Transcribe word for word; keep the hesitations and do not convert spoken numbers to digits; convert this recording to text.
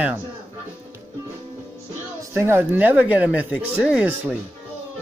This thing I'd never get a mythic, seriously.